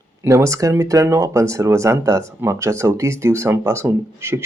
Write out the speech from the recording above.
नमस्कार मित्रांनो, आपण सर्व जाणताच मागच्या 34 दिवसांपासून.